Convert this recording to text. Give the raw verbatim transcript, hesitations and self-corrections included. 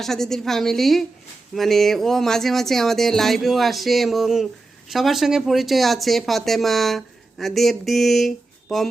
আশা দিদির ফ্যামিলি, মানে ও মাঝে মাঝে আমাদের লাইভেও আসে এবং সবার সঙ্গে পরিচয় আছে। ফাতেমা, দেবদি, পম।